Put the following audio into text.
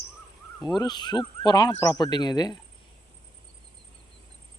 ஒரு சூப்பரான ப்ராப்பர்ட்டிங்க இது.